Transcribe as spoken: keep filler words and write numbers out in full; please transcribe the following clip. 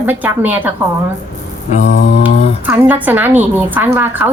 มาจับแม่เจ้าของ อ๋อ ฝันลักษณะนี้นี่ฝันว่าเขา